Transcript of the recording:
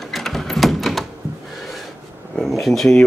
And continue